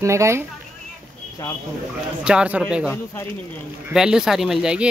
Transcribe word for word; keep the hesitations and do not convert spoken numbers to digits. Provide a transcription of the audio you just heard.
कितने का है? चार सौ रुपये का। चार सौ रुपये का। वैल्यू सारी मिल जाएगी। वैल्यू सारी मिल जाएगी।